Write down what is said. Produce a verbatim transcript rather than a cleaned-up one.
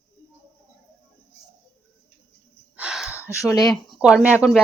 আসলে কর্মে এখন।